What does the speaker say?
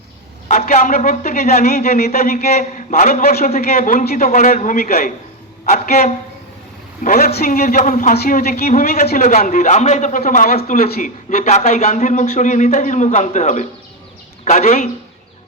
আজকে আমরা প্রত্যেকে জানি যে নেতাজিকে ভারতবর্ষ থেকে বঞ্চিত করার ভূমিকায় আজকে ভগৎ সিংয়ের যখন ফাঁসি হয়েছে কি ভূমিকা ছিল গান্ধীর? আমরাই তো প্রথম আওয়াজ তুলেছি যে টাকায় গান্ধীর মুখ সরিয়ে নেতাজির মুখ আনতে হবে। কাজেই।